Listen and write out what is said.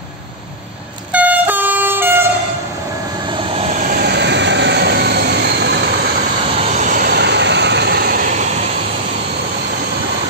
(no speech)